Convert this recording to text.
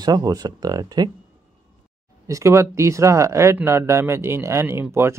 हो सकता है, ठीक। इसके बाद तीसरा है at not damage in an important।